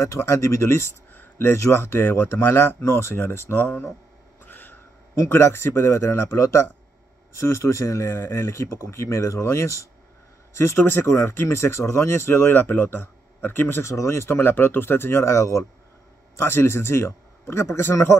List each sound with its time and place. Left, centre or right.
0.0 s speech: left
4.5 s a sound: left
5.3 s speech: left
13.8 s a man's voice: left